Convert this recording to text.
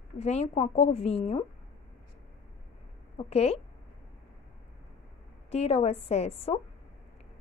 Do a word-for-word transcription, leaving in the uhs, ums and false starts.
Venho com a cor vinho, ok? Tira o excesso.